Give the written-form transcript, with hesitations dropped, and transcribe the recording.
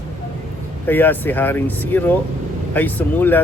Kaya si Haring Ciro ay sumulat.